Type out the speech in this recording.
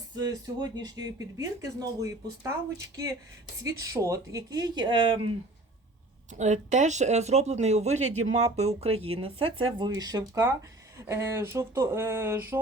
З сьогоднішньої підбірки, з нової поставочки, світшот, який теж зроблений у вигляді мапи України. Все це вишивка.